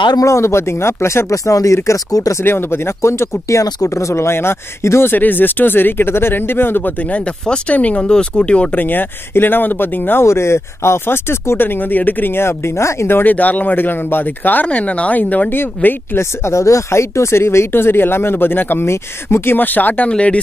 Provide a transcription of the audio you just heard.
நார்மலாக வந்து பார்த்தீங்கன்னா ப்ளஷர் ப்ளஸ் தான் வந்து இருக்கிற ஸ்கூட்டர்ஸ்லேயே வந்து பார்த்தீங்கன்னா கொஞ்சம் குட்டியான ஸ்கூட்டர்னு சொல்லலாம். ஏன்னா இதுவும் சரி ஜெஸ்ட்டும் சரி கிட்டத்தட்ட ரெண்டுமே வந்து பார்த்தீங்கன்னா இந்த ஃபர்ஸ்ட் டைம் நீங்கள் வந்து ஒரு ஸ்கூட்டி ஓட்டுறீங்க இல்லைனா வந்து பார்த்தீங்கன்னா ஒரு ஃபர்ஸ்ட் ஸ்கூட்டர் நீங்கள் வந்து எடுக்கிறீங்க அப்படின்னா இந்த வண்டியை தாராளமாக எடுக்கலாம் நண்பா. அதுக்கு காரணம் என்னன்னா இந்த வண்டி வெயிட் லெஸ், அதாவது ஹைட்டும் சரி வெயிட்டும் சரி எல்லாமே வந்து பார்த்தீங்கன்னா கம்மி. முக்கியமாக ஷார்ட்டான லேடிஸ்.